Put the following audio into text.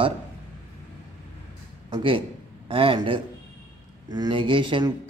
Okay, and negation.